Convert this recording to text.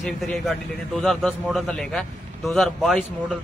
किसी भी तरीके की गाड़ी लेनी है, 2010 मॉडल से लेकर 2022 मॉडल।